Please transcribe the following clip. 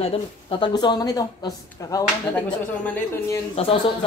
Ito, tataggustuhan man ito. Tapos kakaunan. Tataggustuhan man ito niyan. Sasawsaw.